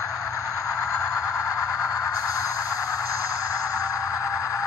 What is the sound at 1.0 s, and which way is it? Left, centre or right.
Music, left.